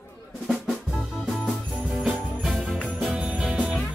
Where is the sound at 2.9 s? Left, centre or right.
Centre.